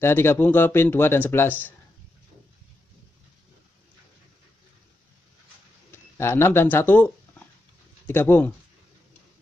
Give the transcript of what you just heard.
Dan digabung ke pin 2 dan 11. Nah, 6 dan 1 digabung.